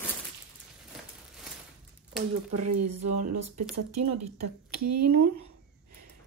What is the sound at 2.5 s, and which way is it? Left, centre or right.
Speech, right.